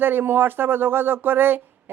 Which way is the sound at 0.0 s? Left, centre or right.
Right.